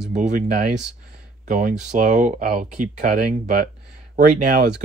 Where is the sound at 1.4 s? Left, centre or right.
Right.